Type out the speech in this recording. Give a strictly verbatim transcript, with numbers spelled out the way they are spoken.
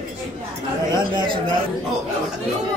Yeah, that national.